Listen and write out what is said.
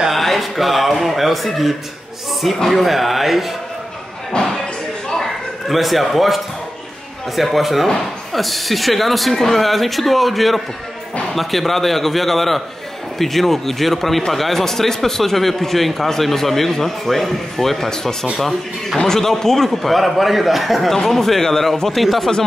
Reais, calma. É o seguinte, 5 mil reais. Não vai ser aposta? Vai ser aposta não? Ah, se chegar nos 5 mil reais, a gente doa o dinheiro, pô. Na quebrada aí, eu vi a galera pedindo dinheiro pra mim pagar. Umas 3 pessoas já veio pedir aí em casa aí, meus amigos, né? Foi? Foi, pai, a situação tá... Vamos ajudar o público, pai. Bora, bora ajudar. Então vamos ver, galera. Eu vou tentar fazer uma